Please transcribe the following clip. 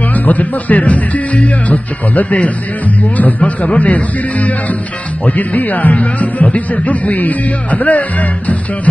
Con el máster, los chocolates, los más cabrones. Hoy en día, lo dice el Yulwi. Andrés.